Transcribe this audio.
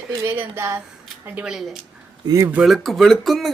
വിവേക് എന്താ അടിപൊളിയല്ലേ? ഈ വെളുക്കുന്ന.